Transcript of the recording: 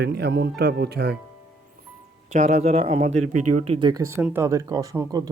এমনটা বোঝায়। যারা যারা আমাদের ভিডিওটি দেখেছেন তাদেরকে অসংখ্য।